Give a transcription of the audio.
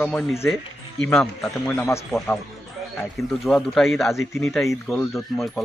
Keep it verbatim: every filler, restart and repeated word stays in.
মই নিজে ইমাম, তাতে মই নামাজ পঢ়াওঁ। কিন্তু যোৱা দুটা ঈদ, আজি তিনিটা ঈদ গ'ল য'ত মই।